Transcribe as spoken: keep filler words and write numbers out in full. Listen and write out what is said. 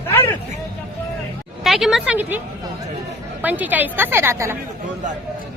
काय किंमत सांगितली? पंचेचाळीस. कसं आहे दाताला?